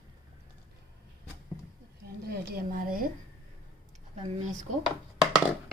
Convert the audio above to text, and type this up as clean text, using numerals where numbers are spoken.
Friend ready हमारा ये। अब मैं इसको।